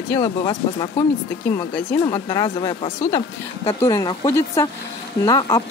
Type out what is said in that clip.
Хотела бы вас познакомить с таким магазином «Одноразовая посуда», который находится на